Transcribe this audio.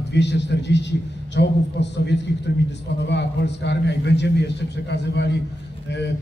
240 czołgów postsowieckich, którymi dysponowała polska armia i będziemy jeszcze przekazywali.